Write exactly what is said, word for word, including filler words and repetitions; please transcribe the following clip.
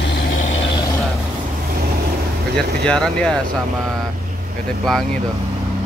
Kejar-kejaran dia sama P T Pelangi tuh.